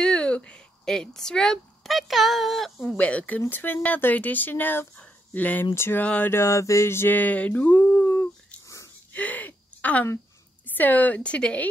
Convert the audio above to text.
It's Rebecca. Welcome to another edition of Lemtrada Vision. Woo. So today